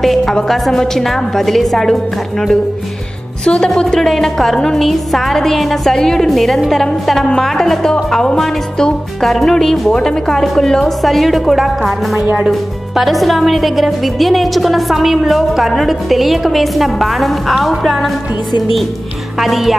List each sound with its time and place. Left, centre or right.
0.0 s a woman's voice: centre; by 3.7 s left
3.7 s a woman's voice: centre